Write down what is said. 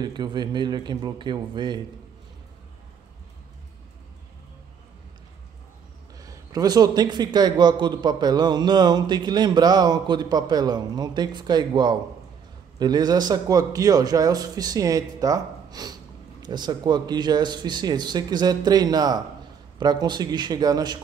Que o vermelho é quem bloqueia o verde. Professor, tem que ficar igual a cor do papelão? Não, tem que lembrar uma cor de papelão. Não tem que ficar igual. Beleza? Essa cor aqui, ó, já é o suficiente, tá? Essa cor aqui já é suficiente. Se você quiser treinar para conseguir chegar nas